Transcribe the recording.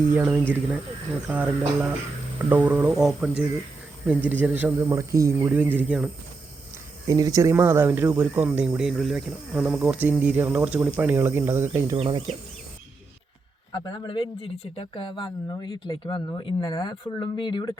കീയാണ് വെഞ്ചിരിക്കുന്നത്. കാറിന്റെ എല്ലാ ഡോറുകളും ഓപ്പൺ ചെയ്ത് വെഞ്ചരിച്ചതിന് ശേഷം നമ്മുടെ കീയും കൂടി വെഞ്ചരിക്കുകയാണ്. ഇനി ഒരു ചെറിയ മാതാവിന്റെ രൂപം, ഒരു കൊന്തയും കൂടി അതിന്റെ ഉള്ളിൽ വെക്കണം. അപ്പോൾ നമുക്ക് കുറച്ച് ഇൻറ്റീരിയറിന്റെ കുറച്ച് കൂടി പണികളൊക്കെ ഉണ്ട്, അതൊക്കെ കഴിഞ്ഞിട്ട് വേണം വെക്കാൻ. അപ്പോൾ നമ്മൾ വെഞ്ചിരിച്ചിട്ടൊക്കെ വന്നു, വീട്ടിലേക്ക് വന്നു. ഇന്നലെ ഫുള്ളും വീഡിയോ.